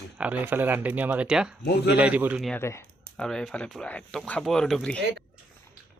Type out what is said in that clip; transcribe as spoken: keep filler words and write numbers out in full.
আৰু এইফালে ৰান্ধনী আমাক এতিয়া বিলাই দিব ধুনীয়াকৈ। আৰু এইফালে পূৰা একদম খাব আৰু দবৰি।